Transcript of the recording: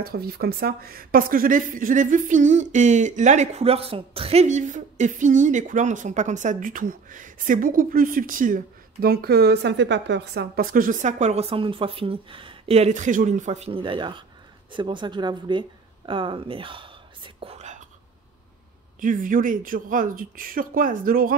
Être vive comme ça. Parce que je l'ai vu fini et là, les couleurs sont très vives et finies, les couleurs ne sont pas comme ça du tout. C'est beaucoup plus subtil. Donc, ça me fait pas peur, ça. Parce que je sais à quoi elle ressemble une fois finie. Et elle est très jolie une fois finie, d'ailleurs. C'est pour ça que je la voulais. Mais oh, ces couleurs. Du violet, du rose, du turquoise, de l'orange.